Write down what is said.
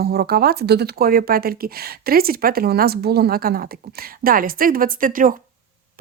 Рукава, це додаткові петельки, 30 петель у нас було на канатику. Далі, з цих 23